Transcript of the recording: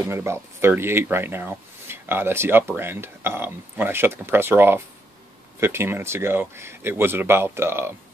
At about 38 right now. That's the upper end. When I shut the compressor off 15 minutes ago, it was at about